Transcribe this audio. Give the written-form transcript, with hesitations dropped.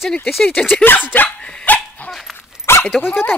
じゃなくてシェリちゃん、チェリちゃん。え、どこ行きよった？